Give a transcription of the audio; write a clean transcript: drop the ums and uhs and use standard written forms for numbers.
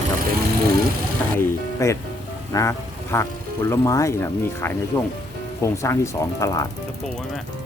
จะเป็นหมูไก่เป็ดนะผักผลไม้นะมีขายในช่วงโครงสร้างที่ 2 ตลาด จะปูไหมแม่?